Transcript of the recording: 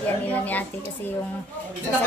Yan nila ni ate kasi yung